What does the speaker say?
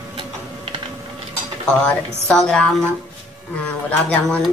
और 100 ग्राम गुलाब जामुन।